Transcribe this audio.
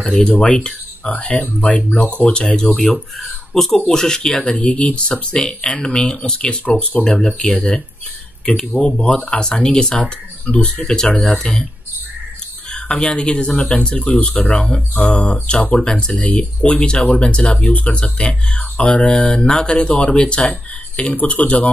करिए। जो वाइट है, वाइट ब्लॉक हो चाहे जो भी हो, उसको कोशिश किया करिए कि सबसे एंड में उसके स्ट्रोक्स को डेवलप किया जाए, क्योंकि वो बहुत आसानी के साथ दूसरे पे चढ़ जाते हैं। अब यहाँ देखिए, जैसे मैं पेंसिल को यूज़ कर रहा हूँ, चारकोल पेंसिल है ये, कोई भी चारकोल पेंसिल आप यूज़ कर सकते हैं, और ना करें तो और भी अच्छा है, लेकिन कुछ कुछ जगहों।